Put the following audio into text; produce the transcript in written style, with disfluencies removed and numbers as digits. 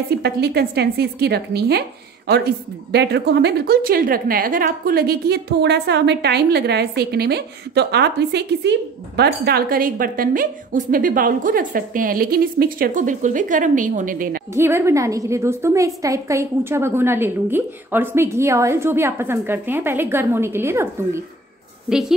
ऐसी पतली कंसिस्टेंसी इसकी रखनी है और इस बैटर को हमें बिल्कुल चिल्ड रखना है। अगर आपको लगे कि ये थोड़ा सा हमें टाइम लग रहा है सेकने में, तो आप इसे किसी बर्फ डालकर एक बर्तन में उसमें भी बाउल को रख सकते हैं, लेकिन इस मिक्सचर को बिल्कुल भी गर्म नहीं होने देना। घेवर बनाने के लिए दोस्तों मैं इस टाइप का एक ऊंचा भगोना ले लूंगी और इसमें घी, ऑयल जो भी आप पसंद करते हैं पहले गर्म होने के लिए रख दूंगी। देखिए।